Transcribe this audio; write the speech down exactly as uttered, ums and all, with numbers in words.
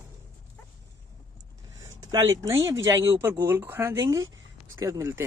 तो फिलहाल इतना ही, अभी जाएंगे ऊपर गूगल को खाना देंगे, उसके बाद मिलते हैं।